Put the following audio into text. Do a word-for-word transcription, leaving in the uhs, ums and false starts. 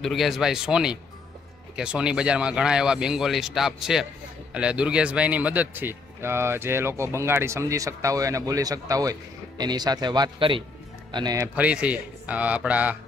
દુર્ગેશભાઈ સોની, કે સોની બજારમાં ઘણા એવા બેંગોલી સ્ટાફ છે, એટલે દુર્ગેશભાઈની મદદથી જે લોકો બંગાળી સમજી શકતા હોય અને બોલી શકતા હોય એની સાથે વાત કરી અને ફરીથી આપણા.